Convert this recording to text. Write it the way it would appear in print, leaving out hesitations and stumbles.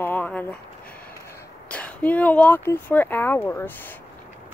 On. We've been walking for hours.